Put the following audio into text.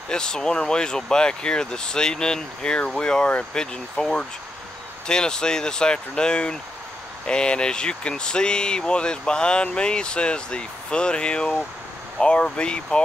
It's the Wandering Weasel back here this evening. Here we are in Pigeon Forge, Tennessee this afternoon. And as you can see, what is behind me says the Foothill RV Park.